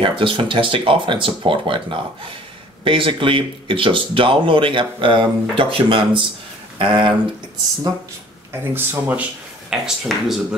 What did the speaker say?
Have this fantastic offline support right now. Basically, it's just downloading documents, and it's not adding so much extra usability.